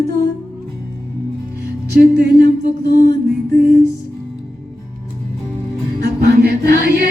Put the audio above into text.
Вчителям поклонитись. А пам'ятає.